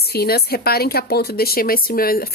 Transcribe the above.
Finas. Reparem que a ponta eu deixei mais